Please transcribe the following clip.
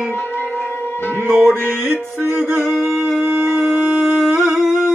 乗り継ぐ。